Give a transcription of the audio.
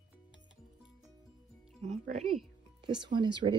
Alrighty, this one is ready.